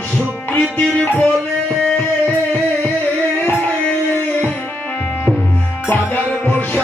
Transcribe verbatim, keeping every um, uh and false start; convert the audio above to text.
সুকৃতির বলে বাজার বসা।